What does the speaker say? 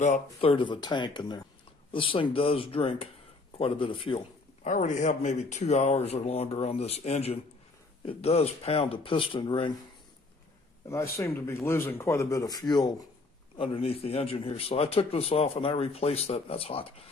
About a third of a tank in there. This thing does drink quite a bit of fuel. I already have maybe 2 hours or longer on this engine. It does pound a piston ring, and I seem to be losing quite a bit of fuel underneath the engine here. So I took this off and I replaced that. That's hot.